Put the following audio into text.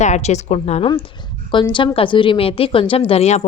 Add చేసుకుంటున్నాను. కొంచెం కసూరి మేతి, కొంచెం ధనియా.